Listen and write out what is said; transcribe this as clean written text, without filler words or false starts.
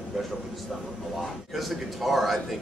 Retro with his thumb a lot. Because the guitar, I think,